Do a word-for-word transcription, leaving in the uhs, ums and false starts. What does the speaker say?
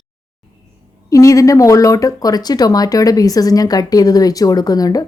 ഇനി ഇതിന്റെ മുകളിലോട്ട് കുറച്ച് ടൊമാറ്റോയുടെ പീസസ് ഞാൻ കട്ട് ചെയ്തത് വെച്ച് കൊടുക്കുന്നുണ്ട്.